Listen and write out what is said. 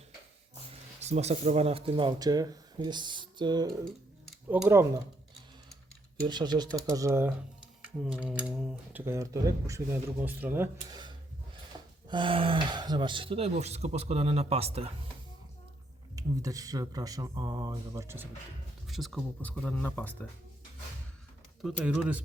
Zmasakrowana w tym aucie jest ogromna. Pierwsza rzecz taka, że czekaj, Arturek, puśćmy na drugą stronę. Zobaczcie, tutaj było wszystko poskładane na pastę. Widać, przepraszam, o, zobaczcie sobie, to wszystko było poskładane na pastę. Tutaj rury.